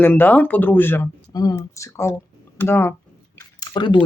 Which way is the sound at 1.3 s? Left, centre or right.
Left.